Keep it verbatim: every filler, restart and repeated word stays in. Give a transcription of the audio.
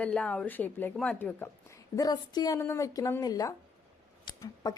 എല്ലാം ആ ഒരു ഷേപ്പിലേക്ക് മാറ്റി വെക്കാം. ഇത് റെസ്റ്റ് ചെയ്യാനൊന്നും വെക്കണം എന്നില്ല.